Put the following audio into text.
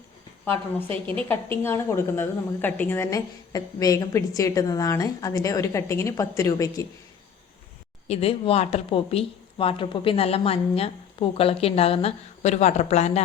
Water മൊസൈക്കിന്റെ കട്ടിങ്ങാണ് കൊടുക്കുന്നത്. നമുക്ക് cutting തന്നെ വേഗം പിടിച്ച് കിട്ടുന്നതാണ്. അതിന്റെ ഒരു കട്ടിങ്ങിന് 10 രൂപയ്ക്ക്. ഇത് water poppy. Water poppy നല്ല മഞ്ഞ പൂക്കളൊക്കെ ഉണ്ടാകുന്ന ഒരു വാട്ടർ പ്ലാന്റ്.